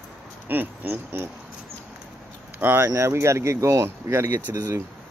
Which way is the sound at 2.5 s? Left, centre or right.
Right.